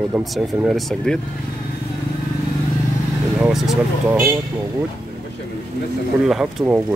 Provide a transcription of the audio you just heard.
قدام 90% لسه جديد. اللي هو 6 valve بتاعه اهوت موجود، كل حاجته موجودة.